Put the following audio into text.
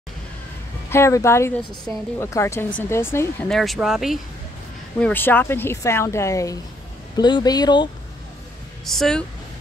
Hey everybody, this is Sandy with Cartoons and Disney, and there's Robbie. We were shopping. He found a Blue Beetle suit.